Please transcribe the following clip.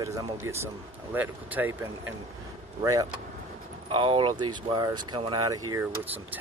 Is I'm gonna get some electrical tape and wrap all of these wires coming out of here with some